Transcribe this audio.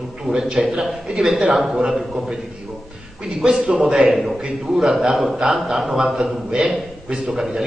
Eccetera, e diventerà ancora più competitivo. Quindi questo modello che dura dall'80 al 92, questo capitalismo